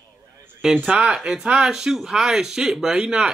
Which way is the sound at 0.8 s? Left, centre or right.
Centre.